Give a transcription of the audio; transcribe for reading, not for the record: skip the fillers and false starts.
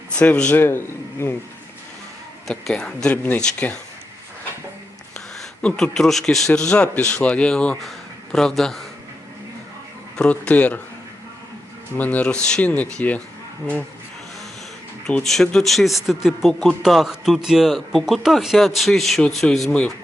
Це вже, ну, таке дрібнички. Ну, тут трошки ширжа пішла, я його, правда, протер. У мене розчинник є. Ну, тут ще дочистити по кутах. По кутах я чищу оцю змивку.